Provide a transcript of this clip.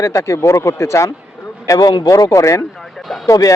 তাকে বড় করতে চান এবং বড় করেন, তবে।